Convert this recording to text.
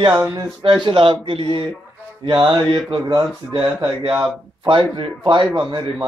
हमने स्पेशल आपके लिए यहाँ ये प्रोग्राम सजाया था कि आप फाइव हमें।